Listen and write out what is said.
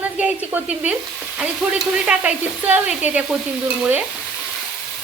घ्यायची कोथिंबीर आणि थोडी थोडी टाकायची, चव येते त्या कोथिंबीरमुळे.